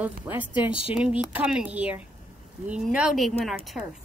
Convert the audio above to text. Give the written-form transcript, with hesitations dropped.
Those Westerns shouldn't be coming here. You know they want our turf.